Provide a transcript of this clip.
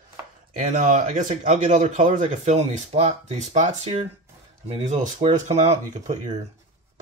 And I guess I'll get other colors. I could fill in these spots here. I mean, these little squares come out, and you can put your